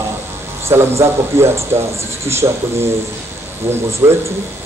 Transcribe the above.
Salamu zako pia tutazifikisha kwenye uongozi wetu.